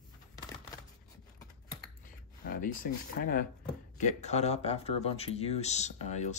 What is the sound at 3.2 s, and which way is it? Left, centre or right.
Speech, left.